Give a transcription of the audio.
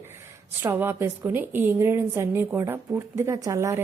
Stove ఆపేసుకుని ఈ ingredients అన్నీ కూడా పూర్తిగా చల్లారే.